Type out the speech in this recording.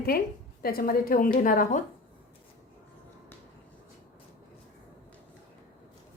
इथे त्याच्यामध्ये ठेवून घेणार आहोत.